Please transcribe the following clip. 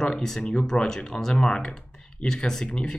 Is a new project on the market. It has significant